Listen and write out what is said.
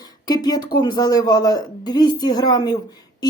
Кип'ятком заливала 200 грамів.